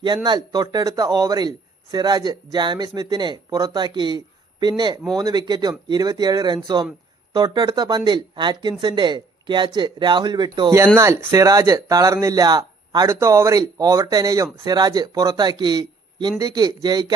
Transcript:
എന്നാൽ തൊട്ടടുത്ത ഓവറിൽ സിറാജ് ജാമി സ്മിത്തിനെ പുറത്താക്കി. പിന്നെ 3 വിക്കറ്റും 27 റൺസും. തൊട്ടടുത്ത പന്തിൽ ആറ്റ്കിൻസന്റെ ക്യാച്ച് രാഹുൽ വിട്ടു. എന്നാൽ സിറാജ് തളർന്നില്ല. അടുത്ത ഓവറിൽ ഓവർട്ടനെയും സിറാജ് പുറത്താക്കി. ഇന്ത്യക്ക് ജയിക്കാൻ.